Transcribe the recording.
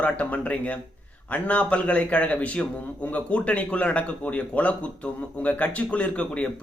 போராட்டம் பண்றீங்க? அண்ணா பல்கலைக்கழக விஷயமும் உங்க கூட்டணிக்குள்ள நடக்கக்கூடிய கொலை குத்தும் உங்க கட்சிக்குள்ள இருக்கக்கூடிய